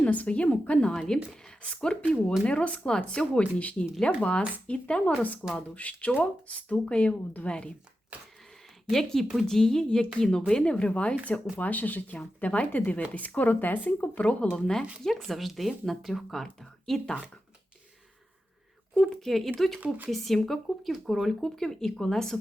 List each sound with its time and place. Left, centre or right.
0.0 s speech: left
0.9 s speech: centre
5.1 s speech: left
8.1 s a sound: right
8.9 s speech: centre; by 14.6 s left
15.0 s speech: centre
18.9 s speech: centre